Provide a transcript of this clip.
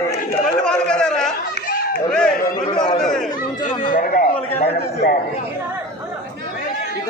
మళ్ళీ వాళ్ళ మీదేరా? త్వరగా లైనప్ కావాలి.